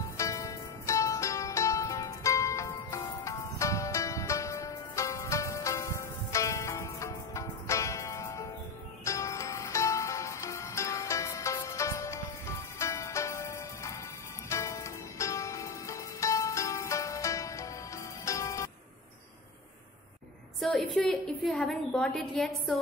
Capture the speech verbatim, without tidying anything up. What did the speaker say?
So if you if you haven't bought it yet, so